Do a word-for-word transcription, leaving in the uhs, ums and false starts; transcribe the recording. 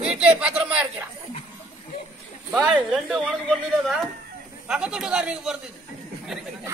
வீட்டிலே பத்திரமா இருக்கிறான். பாய் ரெண்டும் உனக்கு பிறந்ததா? பக்கத்து வீட்டுக்காரனுக்கு பிறந்தது.